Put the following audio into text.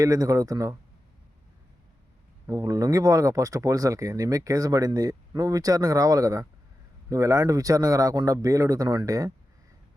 Bail ఎందుకు అడుగుతున్నావు? నువ్వు లొంగిపోవాలిగా ఫస్ట్ పోలీసులకి. నీ మీద కేసు పడింది, నువ్వు విచారణకు రావాలి కదా. నువ్వు ఎలాంటి విచారణకు రాకుండా బెయిల్ అడుగుతున్నావు అంటే.